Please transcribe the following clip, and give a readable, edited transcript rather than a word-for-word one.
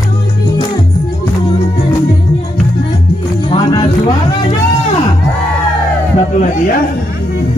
Mana suaranya? Satu lagi ya.